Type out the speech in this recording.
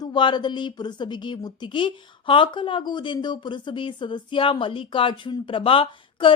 ವಾರದಲ್ಲಿ ಪುರಸಭೆಗೆ ಮುತ್ತಿಗೆ ಹಾಕಲಾಗುವುದೆಂದು ಪುರಸಭೆ ಸದಸ್ಯ ಮಲ್ಲಿಕಾರ್ಜುನ್ ಪ್ರಭಾಕರ್.